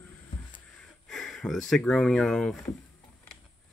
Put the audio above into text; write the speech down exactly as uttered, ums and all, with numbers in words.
The Sig Romeo.